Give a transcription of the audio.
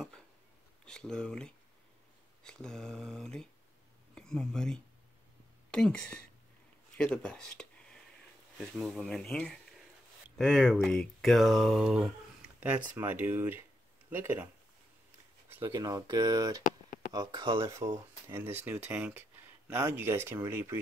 Up. Slowly. Slowly. Come on, buddy. Thanks. You're the best. Just move him in here. There we go. That's my dude. Look at him. It's looking all good, all colorful in this new tank. Now you guys can really appreciate.